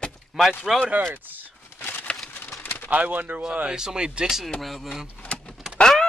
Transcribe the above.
My throat hurts. I wonder why. Stop putting so many dicks in your mouth, man. Ah!